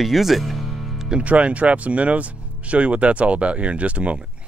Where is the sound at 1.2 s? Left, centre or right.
Right.